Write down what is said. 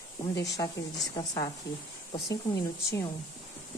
Vamos deixar aqui ele descansar aqui por 5 minutinhos.